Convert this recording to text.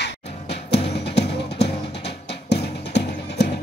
(no speech)